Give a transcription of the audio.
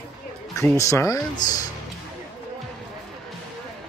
Cool signs.